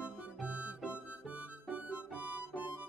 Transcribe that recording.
痛み止めできる？